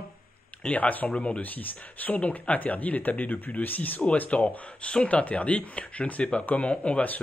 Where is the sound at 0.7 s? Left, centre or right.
Left.